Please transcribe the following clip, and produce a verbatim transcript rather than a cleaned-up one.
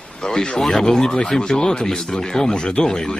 Я был неплохим пилотом и стрелком уже до войны.